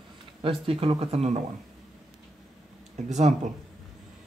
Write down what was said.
Let's take a look at another one. Example.